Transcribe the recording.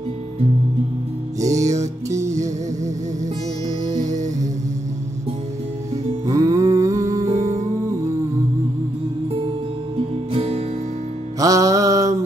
이었기에 밤.